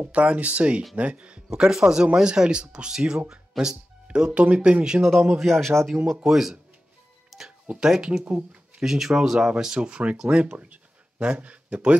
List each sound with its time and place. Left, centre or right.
0.0 s speech: right
1.5 s speech: centre
5.4 s speech: centre
5.9 s speech: centre
7.2 s music: centre
7.6 s speech: centre
8.4 s a sound: right
8.8 s speech: centre